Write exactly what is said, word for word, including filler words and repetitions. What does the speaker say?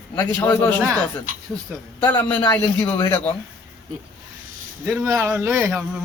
নাকি স্বাভাবিকভাবে সুস্থ আছেন? সুস্থ। তাহলে আপনি না আইলেন কিভাবে এটা কোন? যেরকম লই।